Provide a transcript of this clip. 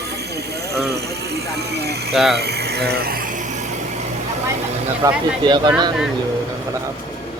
เออ จ้านะ นะครับพี่เสือก็นั่งอยู่นะครับ